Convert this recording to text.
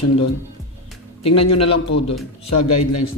Doon. Tingnan nyo na lang po doon sa guidelines.